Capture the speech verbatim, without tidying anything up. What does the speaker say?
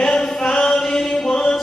Never found anyone.